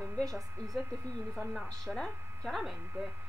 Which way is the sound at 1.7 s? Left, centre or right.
Centre.